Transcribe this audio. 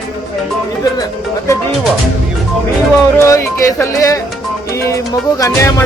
ಇದ್ರ ಮತ್ತೆ BO ಅವರು ಈ ಕೇಸಲ್ಲಿ ಈ ಮಗುಗೆ ಅನ್ಯಾಯ.